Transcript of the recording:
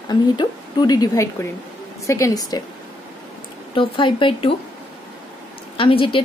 আমি সেইটো 2 দি ডিভাইড কৰিম, second step. তো 5 বাই 2 আমি যেতিয়া